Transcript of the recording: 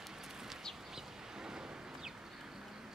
(no speech)